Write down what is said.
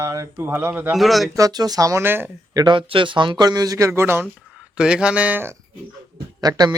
আর একটু ভালোভাবে বন্ধুরা দেখতে পাচ্ছ সামনে এটা হচ্ছে শঙ্কর মিউজিকের গোডাউন। তো এখানে একটা।